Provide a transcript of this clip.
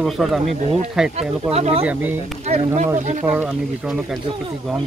বছৰত আমি বহু ঠাইত তেওঁলোকৰ যোগেদি আমি এনেধৰণৰ ৰিলিফৰ আমি বিতৰণৰ কাৰ্যসূচী গ্ৰহণ।